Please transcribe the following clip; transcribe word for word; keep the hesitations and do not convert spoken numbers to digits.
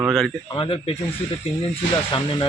আপনার গাড়িতে? আমাদের পেছন সিটে তিনজন ছিল আর সামনে।